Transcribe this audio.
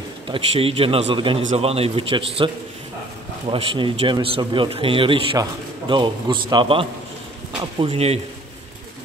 Tak się idzie na zorganizowanej wycieczce. Właśnie idziemy sobie od Heinricha do Gustawa, a później.